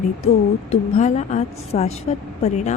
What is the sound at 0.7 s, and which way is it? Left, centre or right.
A woman's voice, centre.